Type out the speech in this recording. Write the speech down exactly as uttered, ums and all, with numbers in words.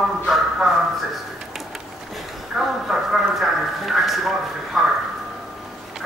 Counter current system. Counter current يعني الاثنين عكس بعض في الحركة.